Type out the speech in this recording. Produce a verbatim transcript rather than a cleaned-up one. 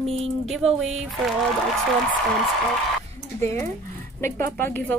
Giveaway for all the X one stans out there. Nagpapa-giveaway.